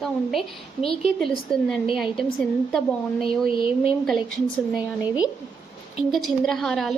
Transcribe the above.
ఉంటే మీకే తెలుస్తుందండి ఐటమ్స్ ఎంత బాగున్నాయో, ఏమేం కలెక్షన్స్ ఉన్నాయో అనేది. ఇంకా చంద్రహారాలు.